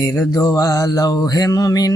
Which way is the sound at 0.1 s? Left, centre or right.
Left.